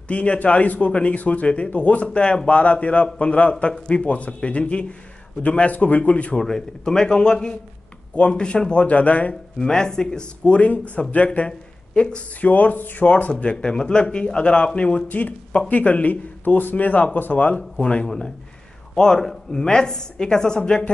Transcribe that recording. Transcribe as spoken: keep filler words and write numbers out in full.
तीन या चार ही स्कोर करने की सोच रहे थे, तो हो सकता है बारह तेरह पंद्रह तक भी पहुंच सकते हैं, जिनकी जो मैथ्स को बिल्कुल ही छोड़ रहे थे। तो मैं कहूँगा कि कंपटीशन बहुत ज़्यादा है, मैथ्स एक स्कोरिंग सब्जेक्ट है, एक sure short subject है, मतलब कि अगर आपने वो चीज़ पक्की कर ली तो उसमें से आपका सवाल होना ही होना है। और मैथ्स एक ऐसा सब्जेक्ट है।